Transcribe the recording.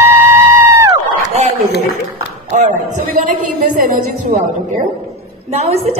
There you go. Alright, so we're gonna keep this energy throughout, okay? Now is the